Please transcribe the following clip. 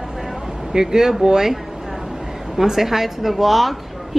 You're good, boy. Want to say hi to the vlog?